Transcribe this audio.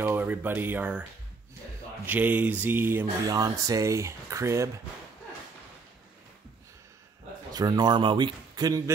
Everybody, our Jay-Z and Beyonce crib. It's for Norma. We couldn't.